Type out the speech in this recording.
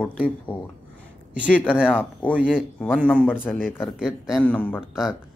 44। इसी तरह आपको ये 1 नंबर से लेकर के 10 नंबर तक।